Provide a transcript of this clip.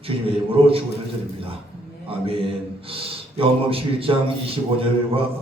주님의 이름으로 축원을 드립니다. 아멘. 요한복음 11장 25절과